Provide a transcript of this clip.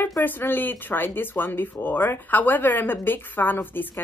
I personally tried this one before. However, I'm a big fan of this kind